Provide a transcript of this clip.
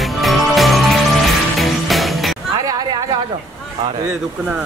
अरे अरे आ जाओ आ जाओ। अरे रुकना।